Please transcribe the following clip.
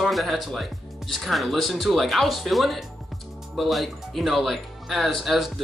Song that I had to like just kind of listen to. Like I was feeling it, but like, you know, like as the